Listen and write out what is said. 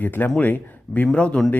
घेतल्यामुळे भीमराव धोंडे.